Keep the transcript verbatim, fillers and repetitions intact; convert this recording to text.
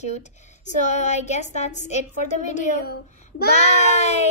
Cute. So I guess that's it for the video. Bye. Bye.